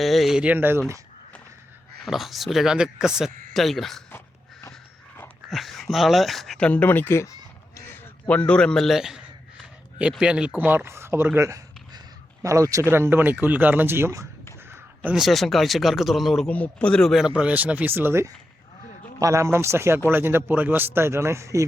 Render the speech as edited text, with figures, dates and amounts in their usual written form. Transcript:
Area ഉണ്ടായതുകൊണ്ട് കേട്ടോ സൂര്യകാന്തിയൊക്കെ സെറ്റായിക്കണം. നാളെ 2 മണിക്ക് വണ്ടൂർ MLA AP Anilkumar അവർകൾ നാളെ ഉച്ചയ്ക്ക് 2 മണിക്ക് ഉദ്ഘാടനം ചെയ്യും. അതിനുശേഷം കാഴ്ചക്കാർക്ക് തുറന്നു കൊടുക്കും. 30 രൂപയാണ് പ്രവേശന ഫീസുള്ളത്. പാലാമ്പടം സഹ്യ കോളേജിന്റെ പുറകുവശത്തായിട്ടാണ് ഈ.